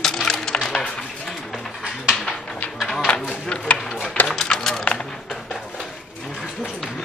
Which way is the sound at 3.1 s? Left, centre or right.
Left.